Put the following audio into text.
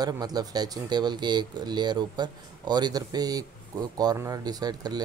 मतलब फ्लैचिंग टेबल के एक लेयर ऊपर, और इधर पे एक कॉर्नर डिसाइड कर।